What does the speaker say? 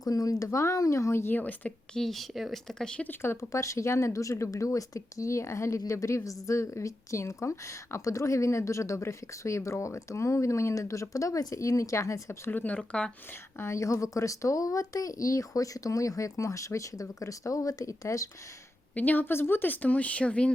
02, у нього є ось така щіточка, але, по-перше, я не дуже люблю ось такі гелі для брів з відтінком, а по-друге, він не дуже добре фіксує брови, тому він мені не дуже подобається і не тягнеться абсолютно рука його використовувати, і хочу тому його якомога швидше довикористовувати і теж від нього позбутись, тому що він